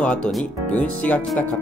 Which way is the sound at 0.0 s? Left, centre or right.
Centre.